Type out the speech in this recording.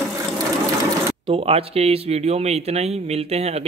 तो आज के इस वीडियो में इतना ही, मिलते हैं अगले।